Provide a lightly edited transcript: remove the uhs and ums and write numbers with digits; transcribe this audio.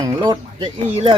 รถจะอี้แล้ว